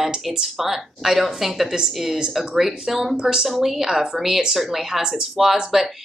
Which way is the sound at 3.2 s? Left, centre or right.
Centre.